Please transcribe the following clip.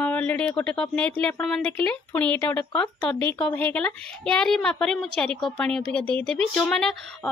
Already ଗୋଟେ cup ନେଇଥିଲି, ଆପଣମାନେ ଦେଖିଲେ। ପୁଣି ଏଇଟା ଗୋଟେ କପ୍, ତ 2 କପ୍ ହେଇଗଲା। ୟାରି ମାପରେ ମୁଁ 4 କପ୍ ପାଣି ଅବିକା ଦେଇଦେବି। ଯେଉଁମାନେ।